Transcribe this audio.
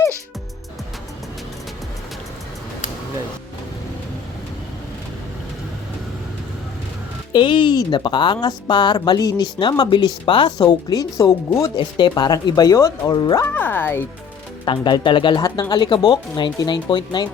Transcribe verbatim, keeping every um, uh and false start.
Guys. Eh, napakaangas par, malinis na, mabilis pa, so clean, so good. Este, parang iba yon. Alright! Tanggal talaga lahat ng alikabok, ninety-nine point nine.